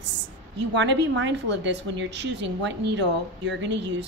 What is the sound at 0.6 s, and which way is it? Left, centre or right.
A woman's voice, right.